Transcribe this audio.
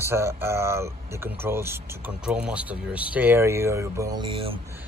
The controls to control most of your stereo, your volume.